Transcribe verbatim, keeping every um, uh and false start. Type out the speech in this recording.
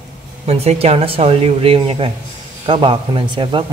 Mình sẽ cho nó sôi liu riu nha các bạn. Có bọt thì mình sẽ vớt.